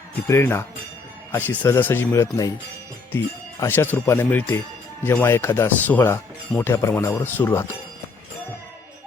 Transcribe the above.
ती प्रेरणा अशी सहजासहजी मिळत नाही. ती अशाच रूपाने मिळते जेव्हा एखादा सोहळा मोठ्या प्रमाणावर सुरू राहतो.